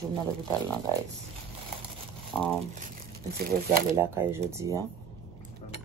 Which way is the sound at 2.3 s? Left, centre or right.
Centre.